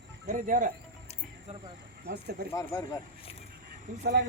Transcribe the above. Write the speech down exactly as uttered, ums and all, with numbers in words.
ಬರ್ರಿ ದೇವ್ರ, ನಮಸ್ತೆ, ಬರ್ರಿ. ಬರ್ರಿ ಬರ್ರಿ ಬರ್ರಿ. ನಿಮ್ಮ ಸಲ.